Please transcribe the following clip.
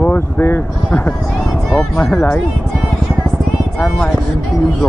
First day of my life and my engine feels